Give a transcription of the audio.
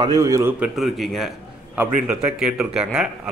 பதவி உயர்வு பெற்றிருக்கீங்க அப்படின்றத கேட்டிருக்காங்க.